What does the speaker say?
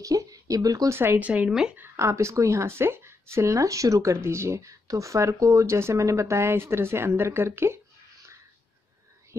देखिए ये बिल्कुल साइड साइड में आप इसको यहाँ से सिलना शुरू कर दीजिए। तो फर को जैसे मैंने बताया इस तरह से अंदर करके।